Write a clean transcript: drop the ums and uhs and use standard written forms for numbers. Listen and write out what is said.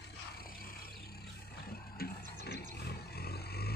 (no speech)